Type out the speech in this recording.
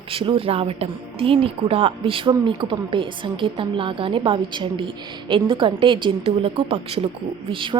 పక్షులు రావటం. దీన్ని కూడా విశ్వం మీకు పంపే సంకేతం లాగానే భావించండి. ఎందుకంటే జంతువులకు, పక్షులకు విశ్వం.